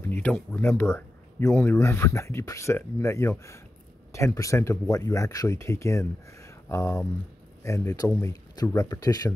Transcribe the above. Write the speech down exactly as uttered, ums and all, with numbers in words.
And you don't remember, you only remember ninety percent, you know, ten percent of what you actually take in. Um, and it's only through repetition.